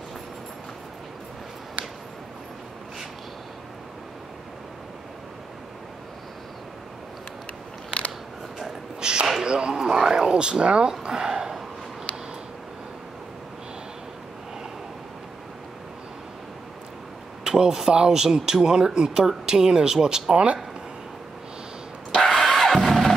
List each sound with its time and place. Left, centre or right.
9.0 s a sound: centre
17.4 s speech: centre
22.1 s music: centre